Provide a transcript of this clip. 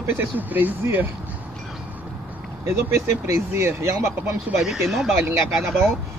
Ezopesa su plaisir, ezopesa plaisir. Yango bapapa mosusu babi ke non, balingaka na bango.